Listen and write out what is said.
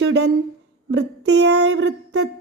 വൃത്തിയായി വൃത്ത.